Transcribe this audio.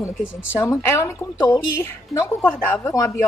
Que a gente chama. Ela me contou que não concordava com a